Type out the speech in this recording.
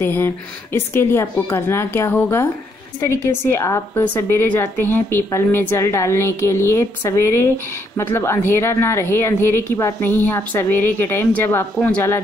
हैं। इसके लिए आपको करना क्या होगा, इस तरीके से आप सवेरे जाते हैं पीपल में जल डालने के लिए। सवेरे मतलब अंधेरा ना रहे, अंधेरे की बात नहीं है, आप सवेरे के टाइम जब आपको उजाला।